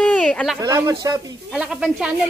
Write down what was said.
Salamat, Shopee. Alakapan Channel.